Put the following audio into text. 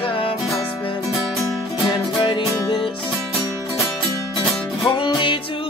Time I spend and writing this, only to.